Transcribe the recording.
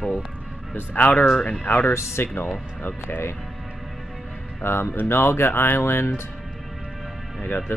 There's outer and outer signal. Okay. Unalga Island. I got this.